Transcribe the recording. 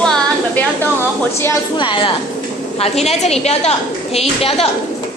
啊，你们不要动哦，火车要出来了。好，停在这里，不要动，停，不要动。